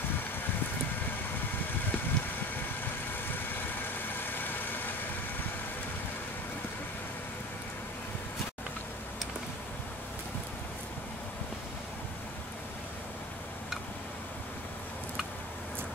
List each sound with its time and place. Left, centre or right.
1.9 s vehicle: left